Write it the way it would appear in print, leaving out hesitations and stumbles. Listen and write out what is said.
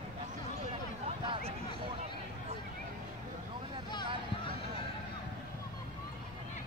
Pero no le regalen el balón.